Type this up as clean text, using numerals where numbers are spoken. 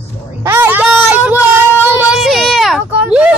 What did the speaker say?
Hey guys, we're almost here! Woo!